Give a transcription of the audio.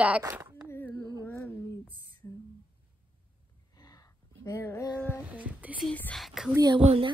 Back. This is Kalia. Well, now.